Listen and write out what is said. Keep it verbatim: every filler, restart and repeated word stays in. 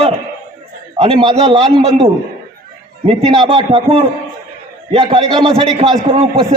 आणि माझा लहान बंधू नितीन आबा ठाकूर या कार्यक्रमासाठी खास करून उपस्थित.